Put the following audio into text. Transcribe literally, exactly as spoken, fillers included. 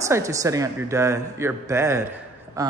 Side to setting up your, de- your bed.